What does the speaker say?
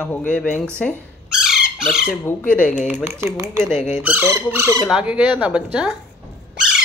हो गए बैंक से, बच्चे भूखे रह गए, बच्चे भूखे रह गए। दोपहर को भी तो खिला के गया था बच्चा।